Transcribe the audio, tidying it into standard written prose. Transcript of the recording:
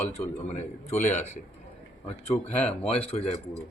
মানে চলে আসে, আমার চোখ, হ্যাঁ, ময়েস্ট হয়ে যায় পুরো।